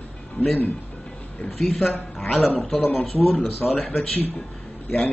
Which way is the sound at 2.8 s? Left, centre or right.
Left.